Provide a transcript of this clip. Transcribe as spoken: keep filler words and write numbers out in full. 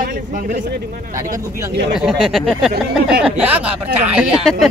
Bang Billy. Tadi kan gue bilang di boro-boro. Ya nggak percaya.